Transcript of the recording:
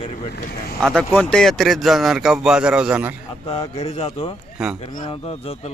घरी भेटत नाही. आता कोणत्या यात्रेत जाणार का बाजारावर जाणार? आता घरी जातो. हां. घरी जातो. जत.